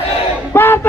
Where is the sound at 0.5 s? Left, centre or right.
Left.